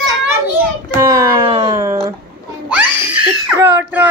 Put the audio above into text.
हाँ।